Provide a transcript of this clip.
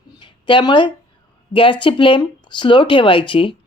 त्यामुळे गॅसची flame slow ठेवायची.